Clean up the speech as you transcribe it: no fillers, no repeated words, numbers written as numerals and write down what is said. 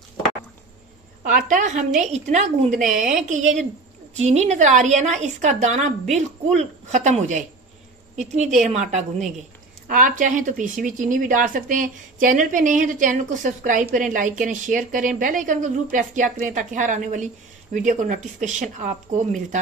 आटा हमने इतना गूंदना है कि ये जो चीनी नजर आ रही है ना, इसका दाना बिल्कुल खत्म हो जाए, इतनी देर हम आटा गूंदेंगे। आप चाहें तो पीसी हुई चीनी भी डाल सकते हैं। चैनल पे नए हैं तो चैनल को सब्सक्राइब करें, लाइक करें, शेयर करें, बेल आइकन को जरूर प्रेस किया करें ताकि हर आने वाली वीडियो को नोटिफिकेशन आपको मिलता।